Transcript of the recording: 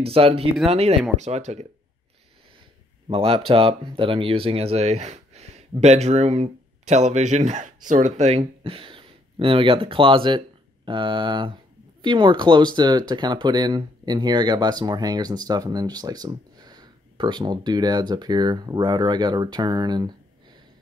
Decided he did not need anymore, so I took it. My laptop that I'm using as a bedroom television sort of thing. And then we got the closet. A few more clothes to kind of put in here. I got to buy some more hangers and stuff, and then just like some personal doodads up here. Router I got to return, and